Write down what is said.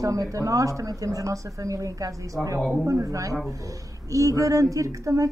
Especialmente a nós, também temos a nossa família em casa e isso preocupa-nos, não é? E garantir que também